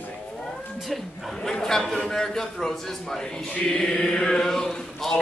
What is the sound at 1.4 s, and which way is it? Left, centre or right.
A man's voice, centre.